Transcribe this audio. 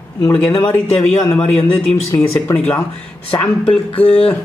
உங்களுக்கு எந்த மாதிரி தேவையோ அந்த மாதிரி வந்து தீம்ஸ் நீங்கள் செட் பண்ணிக்கலாம். சாம்பிளுக்கு.